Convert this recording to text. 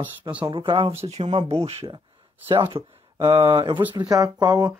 Na suspensão do carro você tinha uma bucha, certo? Eu vou explicar qual.